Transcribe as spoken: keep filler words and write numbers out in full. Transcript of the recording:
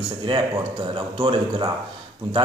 Di Report, l'autore di quella puntata.